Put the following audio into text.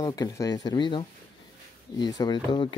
Que les haya servido y sobre todo que